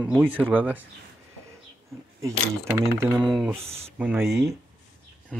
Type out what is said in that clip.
Muy cerradas. Y también tenemos, bueno, ahí.